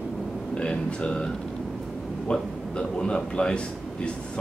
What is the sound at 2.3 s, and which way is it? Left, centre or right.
Speech, centre.